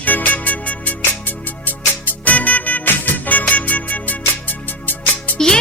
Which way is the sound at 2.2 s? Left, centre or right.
Left.